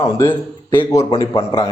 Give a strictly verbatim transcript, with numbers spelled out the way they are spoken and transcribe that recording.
வந்து take over பண்ணி பண்ணுறாங்க.